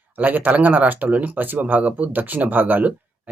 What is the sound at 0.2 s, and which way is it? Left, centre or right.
Speech, right.